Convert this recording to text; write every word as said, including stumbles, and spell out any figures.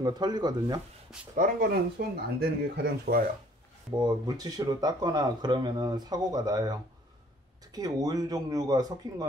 거 털리거든요. 다른 거는 손 안 대는 게 가장 좋아요. 뭐 물티슈로 닦거나 그러면은 사고가 나요. 특히 오일 종류가 섞인 건.